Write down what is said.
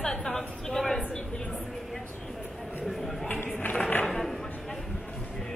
Ça va te faire un petit truc à toi aussi.